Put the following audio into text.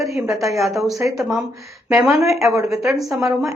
હેમલતા યાદવ સહિત તમામ મહેમાનોએ એવોર્ડ વિતરણ સમારોહમાં.